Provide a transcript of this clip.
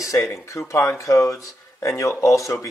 Saving coupon codes, and you'll also be